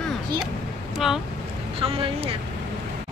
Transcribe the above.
Chiếc. Ngon. Không ăn nè.